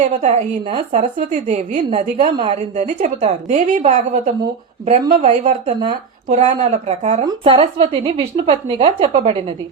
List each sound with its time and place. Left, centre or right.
0.2 s a woman's voice: right